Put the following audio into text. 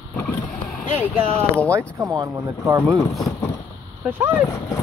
There you go. Well, the lights come on when the car moves. Push hard.